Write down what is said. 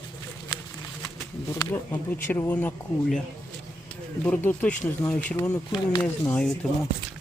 Бордо або червона куля. Бордо точно знаю, червону кулю не знаю, тому.